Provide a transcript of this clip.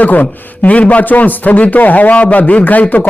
দেখুন, নির্বাচন স্থগিত হওয়া বা দীর্ঘায়িত।